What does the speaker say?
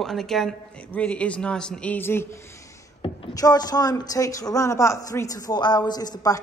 And again, it really is nice and easy. Charge time takes around about 3 to 4 hours if the battery.